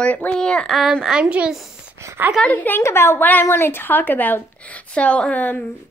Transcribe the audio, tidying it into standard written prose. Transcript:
Shortly, I gotta think about what I want to talk about. So,